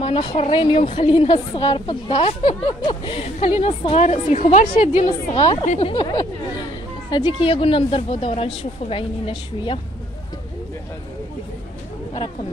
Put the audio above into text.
أنا حرين اليوم، خلينا الصغار في الدار، خلينا الصغار، الكبار شادين الصغار. هذيك هي، قلنا نضربوا دوره نشوفوا بعينينا شوية. راكم.